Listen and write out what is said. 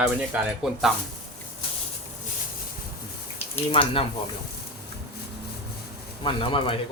บรรยากาศให้คนตำ มีมันนำพร้อมเนาะ มันเอามาไว้ให้